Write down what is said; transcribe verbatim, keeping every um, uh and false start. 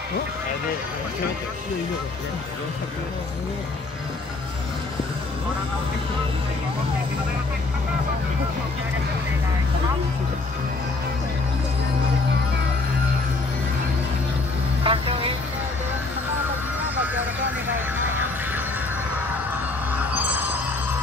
あれで、せめて。